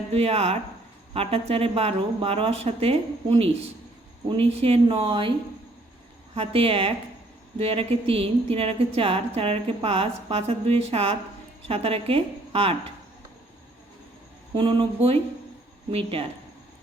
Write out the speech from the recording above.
2 8, 8 আর 4-এ 12, 12 আর সাতে 19, 19-এ 9, হাতে 1, 2 আর একে 3, 3 আর একে 4, 4 আর একে 5, 5 আর 2 7, 7 আর একে 8, 89 মিটার।